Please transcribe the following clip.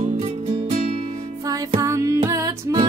500.